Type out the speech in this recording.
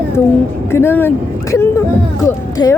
그러면 큰 그.